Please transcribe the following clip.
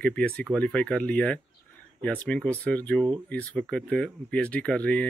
के PSC qualify कर लिया है। यास्मीन कौसर जो इस वक्त PhD कर रहे हैं।